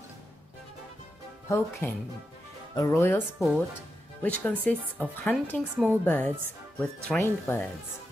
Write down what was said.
Houken, a royal sport which consists of hunting small birds with trained birds.